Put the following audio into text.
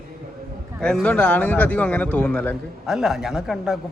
എന്തുകൊണ്ട് ആണുങ്ങൾക്ക് അധികം അങ്ങനെ തോന്നുന്നല്ല എനിക്ക്? അല്ല, ഞങ്ങൾക്ക് ഉണ്ടാക്കും.